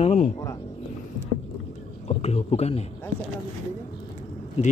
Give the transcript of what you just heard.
Lemu. Ora. Kok globukan ya? Lah sik nang.